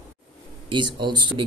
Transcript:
Is also the